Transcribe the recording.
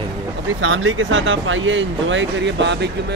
अपनी फैमिली के साथ आप आइए, एंजॉय करिए बारबेक्यू में।